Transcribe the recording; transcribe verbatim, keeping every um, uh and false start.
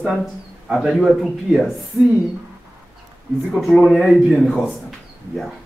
Constant, atajua tu pia C is equal to ln A pia ni constant. Yeah.